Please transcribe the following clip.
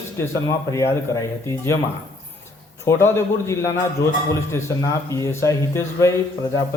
સ્ટેશનમાં ફરિયાદ કરાઈ હતી, જેમાં છોટાઉદેપુર જિલ્લાના જોજ પોલીસ સ્ટેશનના પીએસઆઈ હિતેશભાઈ પ્રજાપતિ.